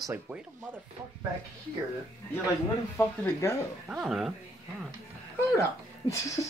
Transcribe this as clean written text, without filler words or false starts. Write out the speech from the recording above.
Like, wait a motherfucker back here. Yeah, like, where the fuck did it go? I don't know. Hold up.